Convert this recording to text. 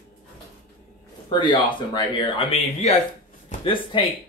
Pretty awesome right here. I mean, if you guys, this take